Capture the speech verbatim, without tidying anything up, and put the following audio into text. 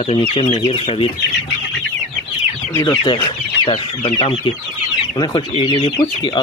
Нічим не гірша від, від отих теж бентамки. Вони хоч і ліліпутські, але.